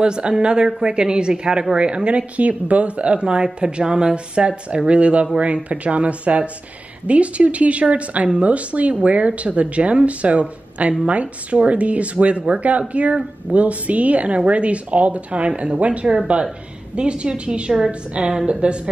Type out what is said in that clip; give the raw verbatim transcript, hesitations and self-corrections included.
Was another quick and easy category. I'm gonna keep both of my pajama sets. I really love wearing pajama sets. These two t-shirts I mostly wear to the gym, so I might store these with workout gear. We'll see. And I wear these all the time in the winter, but these two t-shirts and this pair